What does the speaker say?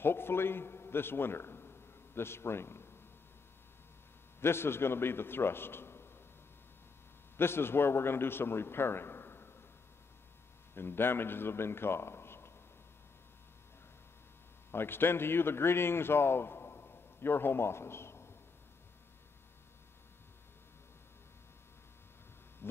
Hopefully this winter, this spring. This is going to be the thrust. This is where we're going to do some repairing and damages have been caused. I extend to you the greetings of your home office.